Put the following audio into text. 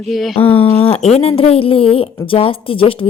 ಏನಂದರೆ ಇಲ್ಲಿ ಜಾಸ್ತಿ ಜಸ್ಟ್.